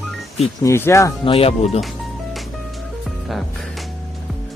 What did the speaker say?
Пить нельзя, но я буду. Так.